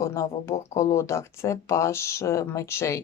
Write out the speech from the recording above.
в обох колодах. Це паж мечей.